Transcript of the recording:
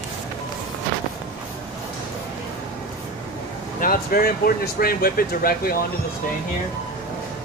Now it's very important you're spraying Whip It directly onto the stain here.